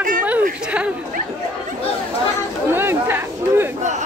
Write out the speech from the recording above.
Mưng thang. Mưng thang, mưng.